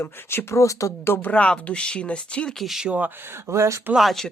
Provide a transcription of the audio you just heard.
Чи просто добра в душі настільки, що ви аж плачете.